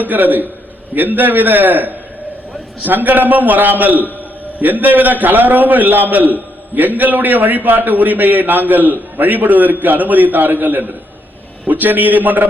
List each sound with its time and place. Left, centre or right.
0.0 s a man's voice: right